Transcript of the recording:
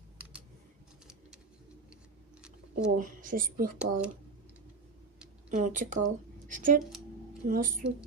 О, щось співпало. О, цікаво. Що у нас тут?